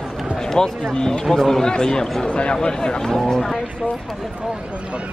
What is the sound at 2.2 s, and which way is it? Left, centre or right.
Speech, left.